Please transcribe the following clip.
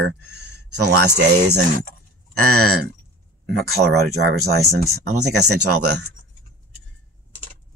Some last days, and my Colorado driver's license. I don't think I sent y'all the.